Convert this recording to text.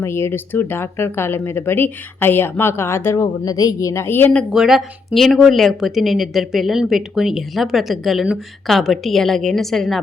ఏడుస్తూ డాక్టర్ కాళ్ళ మీద పడి, అయ్యా మాకు ఆదరవ ఉన్నదే ఈయన కూడా లేకపోతే నేను ఇద్దరు పిల్లల్ని పెట్టుకుని ఎలా బ్రతకగలను? కాబట్టి ఎలాగైనా సరే నా